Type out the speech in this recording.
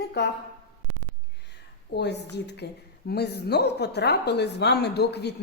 Ось, дітки, ми знов потрапили з вами до квітника.